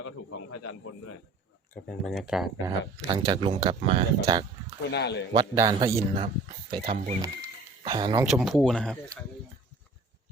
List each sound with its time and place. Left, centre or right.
0.0 s speech: left
2.0 s speech: centre
2.6 s speech: centre
4.9 s speech: left
5.3 s a man's voice: centre
8.2 s speech: centre